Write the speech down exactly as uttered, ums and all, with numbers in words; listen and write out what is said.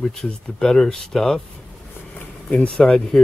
Which is the better stuff. Inside here.